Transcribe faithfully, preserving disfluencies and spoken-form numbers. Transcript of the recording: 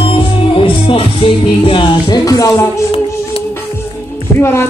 E stop skating, thank you Laura. Prima run.